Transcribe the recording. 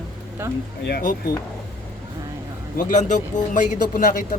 Ito? Opo. Ay, oo. Wag lang daw po, may daw po nakita.